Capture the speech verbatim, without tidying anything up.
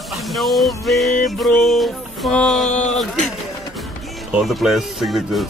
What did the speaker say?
No way, bro. Fuck. All the players' signatures.